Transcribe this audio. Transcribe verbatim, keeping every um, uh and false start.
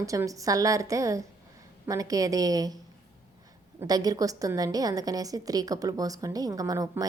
కొంచెం చల్లారితే మనకి అది దగ్గరికి వస్తుందండి. అందుకనేసి త్రీ కప్పులు పోసుకోండి. ఇంకా మనం ఉప్మా.